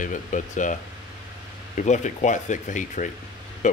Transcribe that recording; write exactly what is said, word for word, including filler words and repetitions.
It, but uh, we've left it quite thick for heat treat. But